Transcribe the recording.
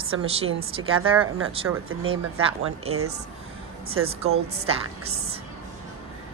Some machines together. I'm not sure what the name of that one is. It says Gold Stacks.